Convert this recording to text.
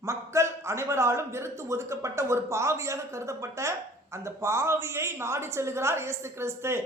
மக்கள் அனைவராலும் வெறுத்து ஒதுக்கப்பட்ட ஒரு பாவியாக கருதப்பட்ட அந்த பாவியை நாடி செல்கிறார் இயேசு கிறிஸ்து.